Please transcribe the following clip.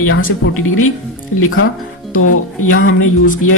यहाँ से 40 डिग्री लिखा, तो यहाँ हमने यूज़ किया।